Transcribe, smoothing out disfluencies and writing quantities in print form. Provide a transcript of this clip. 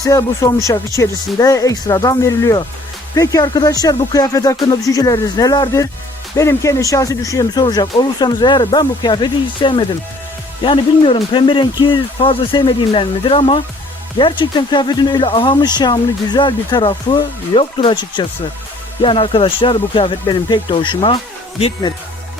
Bu son bıçak içerisinde ekstradan veriliyor. Peki arkadaşlar, bu kıyafet hakkında düşünceleriniz nelerdir? Benim kendi şahsi düşüncemi soracak olursanız eğer, ben bu kıyafeti hiç sevmedim. Yani bilmiyorum, pembe renki fazla sevmediğimden midir ama gerçekten kıyafetin öyle ahamlı şahamlı güzel bir tarafı yoktur açıkçası. Yani arkadaşlar, bu kıyafet benim pek de hoşuma gitmedi.